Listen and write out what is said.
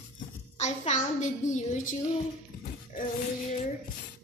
I found it in YouTube earlier.